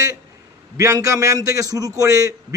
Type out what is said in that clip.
Bianca ma'am থেকে শুরু করে।